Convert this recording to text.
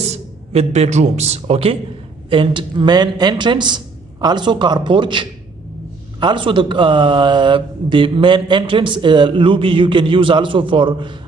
With bedrooms, okay, and main entrance, also car porch, also the main entrance lobby you can use also for.